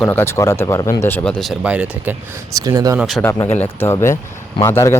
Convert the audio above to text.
কোনো কাজ করাতে পারবেন দেশে বা দেশের বাইরে থেকে। স্ক্রিনে দেওয়া নকশাটা আপনাকে লিখতে হবে মাদার।